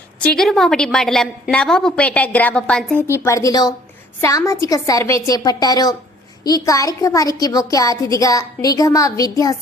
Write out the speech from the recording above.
చిగురుమామిడి మండలం నవాబుపేట గ్రామ పంచాయతీ పరిధిలో సామాజిక సర్వే చేపట్టారు. ఈ కార్యక్రమానికి ముఖ్య అతిథిగా నిగమ విద్యా